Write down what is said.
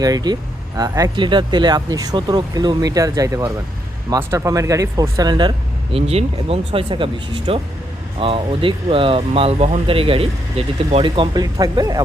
গাড়িটি 1 লিটার তেলে আপনি 17 কিলোমিটার যাইতে পারবেন। মাস্টার পাম্পের গাড়ি, 4 সিলিন্ডার ইঞ্জিন এবং 6 চাকা বিশিষ্ট অধিক মাল বহনকারী গাড়ি, যেটিতে বডি কমপ্লিট থাকবে।